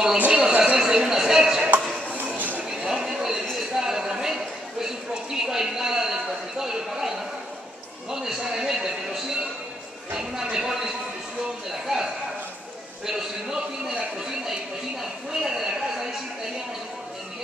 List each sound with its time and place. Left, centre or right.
0.3 s speech: centre
0.7 s speech: centre
2.1 s a sound: right
2.9 s a sound: centre
11.7 s speech: centre
15.0 s speech: centre